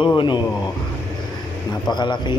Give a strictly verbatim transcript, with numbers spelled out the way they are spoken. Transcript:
Uno. Napakalaking.